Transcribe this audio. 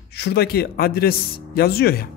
Şuradaki adres yazıyor ya.